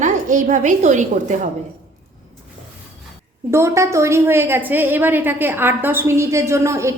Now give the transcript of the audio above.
না, এইভাবেই তৈরি করতে হবে। ডোটা তৈরি হয়ে গেছে। এবার এটাকে 8-10 মিনিটের জন্য।